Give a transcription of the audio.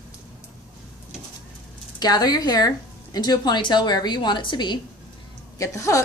Gather your hair into a ponytail wherever you want it to be. Get the hook.